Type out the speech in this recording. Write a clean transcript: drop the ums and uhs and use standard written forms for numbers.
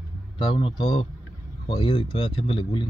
Está uno todo jodido y estoy haciéndole bullying.